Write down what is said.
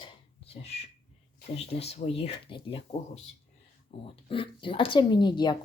Це ж для своїх, не для когось. От. А це мені дякую.